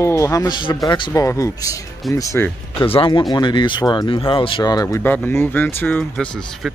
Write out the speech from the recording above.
Oh, how much is the basketball hoops? Let me see. Because I want one of these for our new house, y'all, that we about to move into. This is